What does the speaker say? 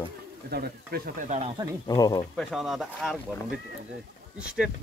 यताबाट प्रेसर त यताबाट आउँछ नि। हो। प्रेसर आउँदा आर्क भन्नु बित्तिकै स्ट्रेट।